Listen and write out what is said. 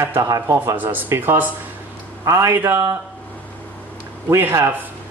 The hypothesis, because either we have